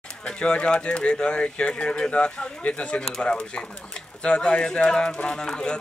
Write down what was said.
रक्षो जाते वेद रक्षे वेद यत्न सिंह बराबर से।